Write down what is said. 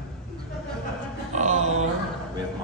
Oh.